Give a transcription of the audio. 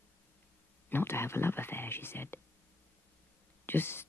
Not to have a love affair, she said. Just